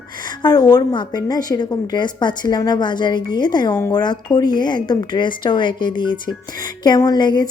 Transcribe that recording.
আর ওর মাপের না সেরকম ড্রেস পাচ্ছিলাম না বাজারে গিয়ে, তাই অঙ্গরাগ করিয়ে একদম ড্রেসটাও এঁকে দিয়েছি। কেমন লেগেছে?